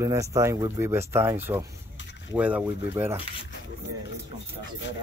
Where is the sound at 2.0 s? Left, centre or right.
Left.